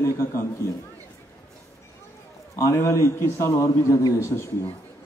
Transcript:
का काम किया है। आने वाले 21 साल और भी ज्यादा यशस्वी हो।